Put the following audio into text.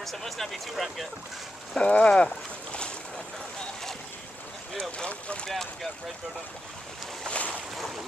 So it must not be too rot gut. Ah. Yeah, don't come down. You got red boat underneath.